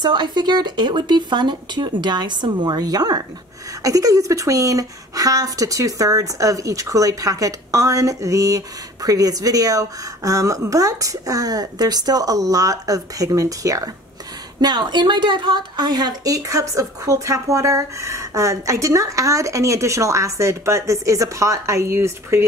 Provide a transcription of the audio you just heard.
So I figured it would be fun to dye some more yarn. I think I used between half to 2/3 of each Kool-Aid packet on the previous video, but there's still a lot of pigment here. Now, in my dye pot, I have 8 cups of cool tap water. I did not add any additional acid, but this is a pot I used previously.